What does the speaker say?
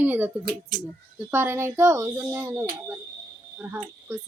নিয়ে যেতে বলছিল, তো পারে নাই, তো ওই জন্য আবার ওরা কইছে।